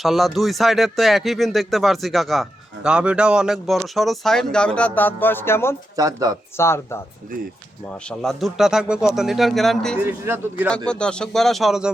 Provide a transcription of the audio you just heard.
মাশাআল্লাহ, দুই সাইডের তো একই পিন দেখতে পারছি কাকা। গাভীটাও অনেক বড় সড়ো সাইড। গাভীটার দাঁত বয়স কেমন? চার দাঁত। চার দাঁত। জি। মাশাআল্লাহ, দুধটা থাকবে কত litre guarantee? 30 litre দুধ থাকবে। দর্শক বারা সরজমিনে।